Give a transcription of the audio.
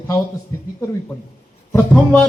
યથાવત સ્થિતિ કરવી પડી. પ્રથમવાર.